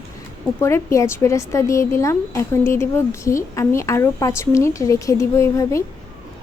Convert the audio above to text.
উপরে পেঁয়াজ বেরেস্তা দিয়ে দিলাম। এখন দিয়ে দিব ঘি। আমি আরও 5 মিনিট রেখে দিব এভাবেই।